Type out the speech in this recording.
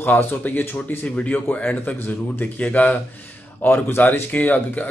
ख़ास तौर पर ये छोटी सी वीडियो को एंड तक ज़रूर देखिएगा और गुजारिश के।